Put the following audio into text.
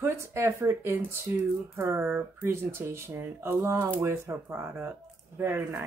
Puts effort into her presentation along with her product. Very nice.